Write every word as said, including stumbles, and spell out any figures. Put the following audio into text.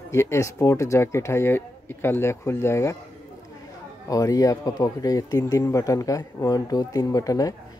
ये sport jacket है, ये निकल जाए खुल जाएगा। और ये आपका पॉकेट है, ये तीन तीन बटन का है, वन टू तीन बटन है।